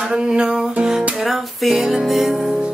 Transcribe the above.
I don't know that I'm feeling this.